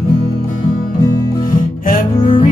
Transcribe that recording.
Every